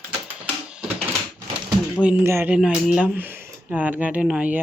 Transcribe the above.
বইন গার্ডেন আইলাম, আর গার্ডেন আইয়া।